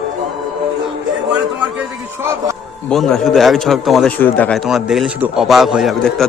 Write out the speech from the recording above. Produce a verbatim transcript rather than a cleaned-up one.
বন্ধুরা, শুধু এক ঝলক তোমাদের শুধু দেখায়, তোমরা দেখলে শুধু অবাক হয়ে যাবে। দেখতে।